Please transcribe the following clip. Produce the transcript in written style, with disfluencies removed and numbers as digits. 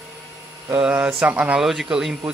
Some analogical inputs.